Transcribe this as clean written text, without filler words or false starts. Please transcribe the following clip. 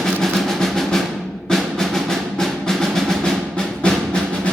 (no speech)